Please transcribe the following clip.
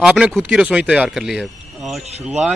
आपने खुद की रसोई तैयार कर ली है। शुरुआत।